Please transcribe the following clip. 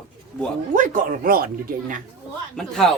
บวบ โอ้ย เกาะร้อนอยู่เดี๋ยวนี้นะ มันเฒ่า